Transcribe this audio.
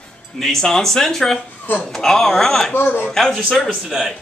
Nissan Sentra. All right. How was your service today?